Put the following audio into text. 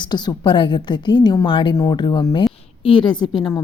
ಅಷ್ಟು ಸೂಪರ್ ಆಗಿರ್ತೈತಿ. ನೀವು ಮಾಡಿ ನೋಡ್ರಿ ಒಮ್ಮೆ ಈ ರೆಸಿಪಿ. ನಮ್ಮ.